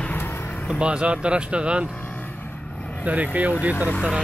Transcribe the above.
بازار د رش نه ځان لرې کوي او دې طرف ته.